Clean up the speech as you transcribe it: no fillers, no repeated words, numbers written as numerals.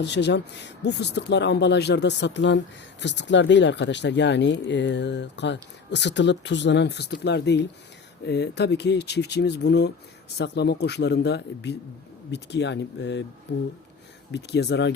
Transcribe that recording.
Çalışacağım. Bu fıstıklar ambalajlarda satılan fıstıklar değil arkadaşlar. Yani ısıtılıp tuzlanan fıstıklar değil. Tabii ki çiftçimiz bunu saklama koşullarında bitki yani bu bitkiye zarar